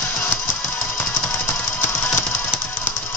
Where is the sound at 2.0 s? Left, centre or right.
Left.